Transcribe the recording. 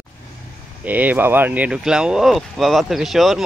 এই বাবার নিয়ে ঢুকলাম। ও বাবা তো ভীষণ।